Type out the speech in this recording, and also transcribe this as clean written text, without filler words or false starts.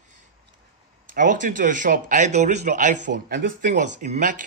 I walked into a shop, I had the original iPhone, and this thing was immaculate.